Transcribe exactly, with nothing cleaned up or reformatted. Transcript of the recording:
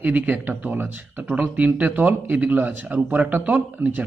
এদিকে একটা তল আছে। তো টোটাল তিনটে তল এদিকগুলো আছে, আর উপর একটা তল, নিচে।